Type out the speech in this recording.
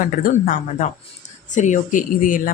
பண்ணுறதும் நாம தான். சரி, ஓகே, இது எல்லாம்.